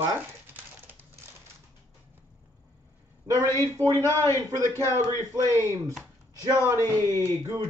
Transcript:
Number 849 for the Calgary Flames, Johnny Gaudreau.